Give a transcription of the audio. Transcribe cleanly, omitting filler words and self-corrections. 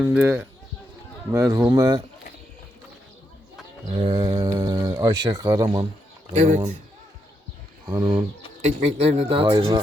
Şimdi merhume Ayşe Karaman, Evet. Hanım'ın Ekmeklerini dağıtacağız. hayrına.